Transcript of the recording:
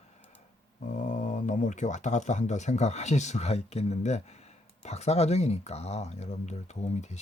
너무 이렇게 왔다 갔다 한다 생각하실 수가 있겠는데 박사과정이니까 여러분들 도움이 되시.